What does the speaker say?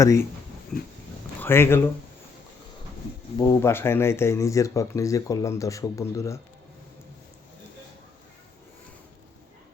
হয়ে গেল। বউ বাসায় নাই, তাই নিজের পাক নিজে করলাম দর্শক বন্ধুরা।